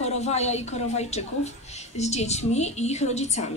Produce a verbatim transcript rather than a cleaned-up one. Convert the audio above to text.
Korowaja i Korowajczyków z dziećmi i ich rodzicami.